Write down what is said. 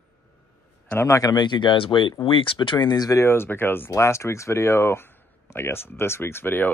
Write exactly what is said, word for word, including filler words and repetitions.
And I'm not gonna make you guys wait weeks between these videos because last week's video, I guess this week's video,